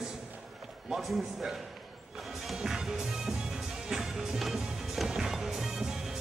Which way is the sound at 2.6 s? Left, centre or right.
Centre.